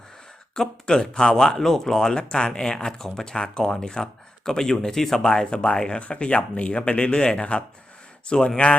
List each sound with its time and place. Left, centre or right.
0.5 s speech: centre